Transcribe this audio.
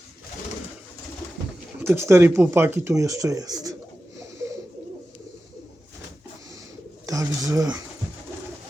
Te 4,5 paki tu jeszcze jest. Także.